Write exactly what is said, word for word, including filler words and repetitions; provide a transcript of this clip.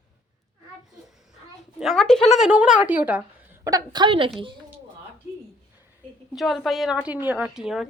আটি ফেলে দে, নোংরা আটি ওটা, ওটা খাবি নাকি? জলপাইয়ের আটি নিয়ে আটি আটি।